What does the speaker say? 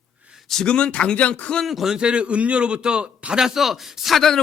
지금은 당장 큰 권세를 음녀로부터 받아서 사단으로.